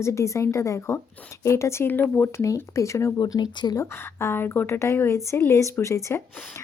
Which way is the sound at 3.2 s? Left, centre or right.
Left.